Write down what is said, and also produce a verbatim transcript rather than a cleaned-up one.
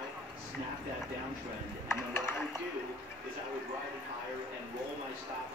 Snap that downtrend, and then what I would do is I would ride it higher and roll my stop.